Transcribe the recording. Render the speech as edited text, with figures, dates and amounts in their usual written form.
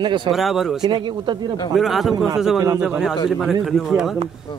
बराबर होस्। किनकि उतातिर मेरो आतम कस्तो छ भन्नुहुन्छ भने हजुरले मलाई खन्नुभयो।